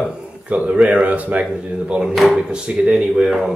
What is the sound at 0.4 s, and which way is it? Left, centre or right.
Speech, centre.